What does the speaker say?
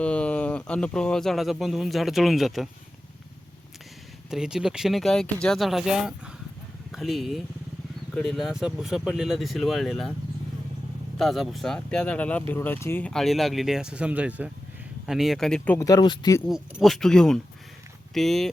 अन्नप्रवाह झाडाचा बंद होऊन झाड जळून जातं. तर ह्याची लक्षणे काय की ज्या झाडाच्या खाली कडेला असा भुसा पडलेला दिसेल, वाळलेला ताजा भुसा, त्या झाडाला भिरुडाची आळी लागलेली आहे असं समजायचं. आणि एखादी टोकदार वस्तू घेऊन ते.